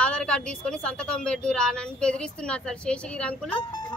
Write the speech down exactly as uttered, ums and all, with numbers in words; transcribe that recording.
Aadhaar card తీసుకొని సంతకం పెడుదురా అని బెదిరిస్తున్నారు సార్ శేషగిరి అంకులు.